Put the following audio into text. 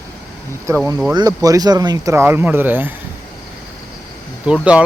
ಈ ಥರ ಒಂದು ಒಳ್ಳೆ ಪರಿಸರನ ಈ ಥರ ಹಾಳು ಮಾಡಿದ್ರೆ ದೊಡ್ಡ.